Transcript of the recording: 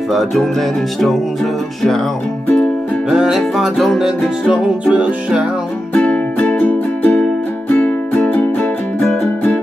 If I don't, then these stones will shout. And if I don't, then these stones will shout.